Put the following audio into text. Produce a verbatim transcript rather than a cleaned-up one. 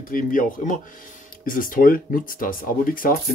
Getrieben, wie auch immer, ist es toll, nutzt das. Aber wie gesagt, wenn